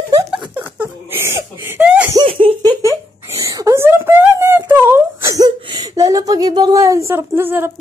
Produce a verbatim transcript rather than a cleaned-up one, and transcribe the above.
Ang sarap kaya nito. Lalo pag iba nga, ang sarap na sarap.